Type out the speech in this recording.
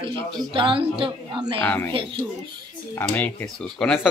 Espíritu Santo. Amén. Amén. Jesús. Amén, Jesús. Con esta